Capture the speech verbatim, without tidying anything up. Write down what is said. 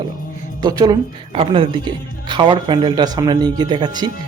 তো চলুন, আপনাদের দিকে খাবার প্যান্ডেলটা সামনে নিয়ে গিয়ে দেখাচ্ছি।